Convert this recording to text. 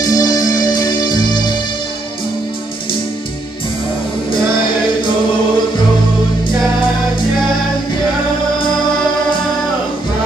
(no speech)